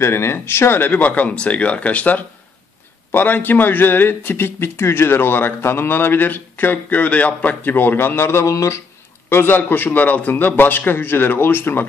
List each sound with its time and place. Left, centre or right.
0.0 s a man's voice: left
9.3 s a man's voice: left